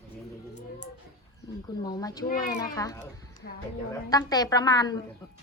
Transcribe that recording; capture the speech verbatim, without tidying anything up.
อืมคุณหมอมาช่วยนะคะ ตั้งแต่ประมาณ